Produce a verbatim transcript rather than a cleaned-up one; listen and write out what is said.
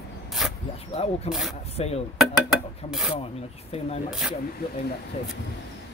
That's, that will come out that feel. That, that will come with time, you know, just feeling how much you get on your end that tip.